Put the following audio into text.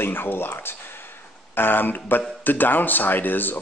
Haulotte. But the downside is,